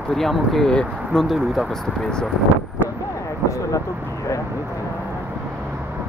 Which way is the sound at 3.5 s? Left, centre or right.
Left.